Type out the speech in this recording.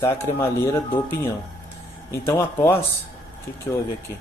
A cremalheira do pinhão. Então após, o que que houve aqui?